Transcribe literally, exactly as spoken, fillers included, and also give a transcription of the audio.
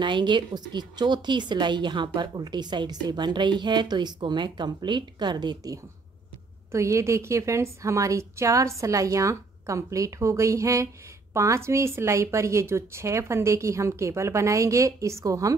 बनाएंगे उसकी चौथी सिलाई यहाँ पर उल्टी साइड से बन रही है, तो इसको मैं कंप्लीट कर देती हूँ। तो ये देखिए फ्रेंड्स, हमारी चार सिलाइयाँ कंप्लीट हो गई हैं। पांचवी सिलाई पर ये जो छह फंदे की हम केबल बनाएंगे इसको हम।